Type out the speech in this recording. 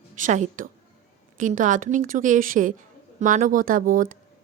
সাহিত্য। কিন্তু আধুনিক যুগে এসে মানবতাবোধ।